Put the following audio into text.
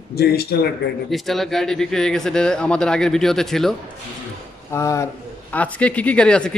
জি, Starlet গাড়িটা। Starlet গাড়িটি বিক্রি হয়ে গেছে, এটা আমাদের আগের ভিডিওতে ছিল। আর আজকে কি কি গাড়ি আছে, কি?